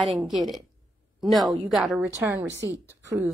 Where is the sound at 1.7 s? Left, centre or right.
Centre.